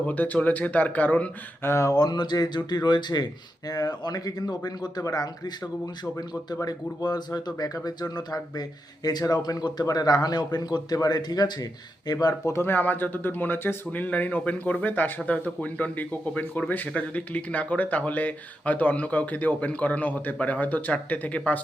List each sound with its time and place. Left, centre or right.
0.0 s speech: left
1.6 s speech: left
2.0 s speech: left
3.7 s speech: left
5.0 s speech: left
5.8 s a man's voice: left
12.3 s speech: left
12.6 s speech: left